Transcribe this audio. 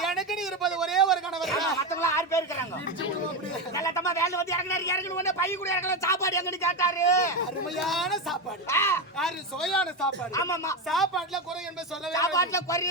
எனக்குன்னு இருப்பது ஒரே ஒரு கணவர். மத்தவங்கள 6 பேர் இருக்கிறாங்க. நல்லா தம்மா வேலை வந்து இறங்குனாரு. இறங்கணும் உடனே பையன் கூட இறங்கல, சாப்பாடு எங்கன்னு கேட்டாரு. அருமையான சாப்பாடு, யாரு சுவையான சாப்பாடு. ஆமாமா. சாப்பாட்டுல குறை என்பது சொல்லவே சாப்பாட்டுல குறை.